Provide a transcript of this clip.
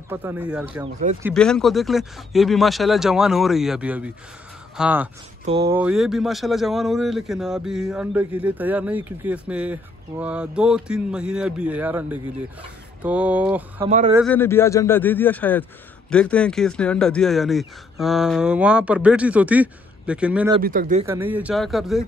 पता नहीं यार क्या मसला है। इसकी बहन को देख लें, ये भी माशाल्लाह जवान हो रही है अभी अभी। हाँ तो ये भी माशाल्लाह जवान हो रही है, लेकिन अभी अंडे के लिए तैयार नहीं, क्योंकि इसमें 2-3 महीने अभी है यार अंडे के लिए। तो हमारे रेज़े ने भी आज अंडा दे दिया शायद, देखते हैं कि इसने अंडा दिया या नहीं। वहाँ पर बैठी तो थी, लेकिन मैंने अभी तक देखा नहीं है, जाकर देख।